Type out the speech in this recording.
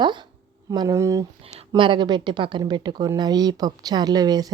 మనం మరగబెట్టి పక్కన పెట్టుకున్న ఈ పప్పుచారులో వేసి.